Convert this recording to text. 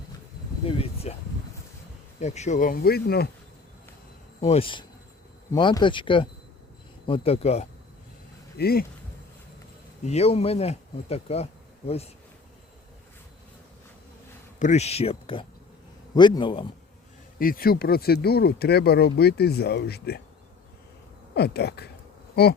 Дивіться, якщо вам видно, ось маточка отака. І є у мене отака ось прищепка. Видно вам? І цю процедуру треба робити завжди. Отак. О.